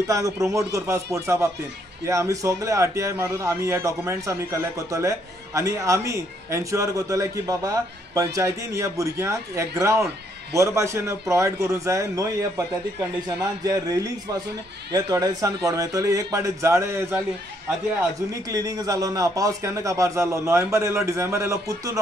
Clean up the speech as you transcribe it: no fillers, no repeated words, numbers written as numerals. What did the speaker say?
युथांक promote करपाक स्पोर्ट्सा बाबतीन हे आमी सगळे RTI मारून आमी हे डॉक्युमेंट्स आमी कलेक्ट करतले आनी आमी एन्श्युअर करतले की बाबा पंचायतीन हे भुरग्यांक हे ग्रावंड बरो भाशेन प्रोवायड करूंक जाय, न्हय हे पथेटीक कंडिशनान जे रेलिंग्स पासून हे थोडे दिसान कोडमेतले. एक पाटी झाड हे जाली, आतां हे आजुनूय क्लिनींग जालो ना. पावस केन्ना काबार जालो, नोव्हेंबर येयलो, डिसेंबर येयलो, पुत्तून.